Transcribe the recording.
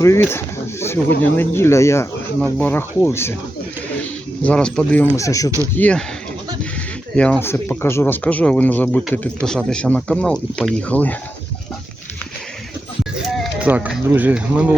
Привіт! Сьогодні неділя, я на барахолці. Зараз подивимося, що тут є. Я вам все покажу, розкажу, а ви не забудьте підписатися на канал і поїхали. Так, друзі, минулого.